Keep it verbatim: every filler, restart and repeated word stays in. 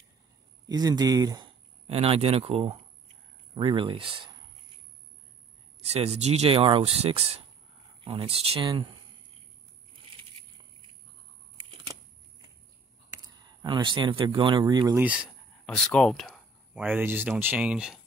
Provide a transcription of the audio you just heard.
Is indeed an identical re-release. It says G J R oh six on its chin. I don't understand if they're going to re-release a sculpt, why they just don't change.